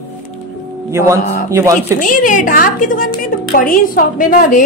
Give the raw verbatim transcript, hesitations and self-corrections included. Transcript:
ये वन ये वन इतनी रेट आपकी दुकान में तो बड़ी शॉप में ना रेट।